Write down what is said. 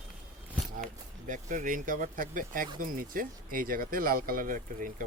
আর ব্যাগটার rain cover থাকবে একদম নিচে, এই জায়গাতে লাল কালারের একটা রেইন কাভার।